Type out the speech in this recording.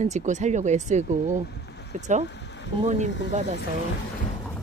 짓고 살려고 애쓰고, 그쵸? 부모님 돈 받아서.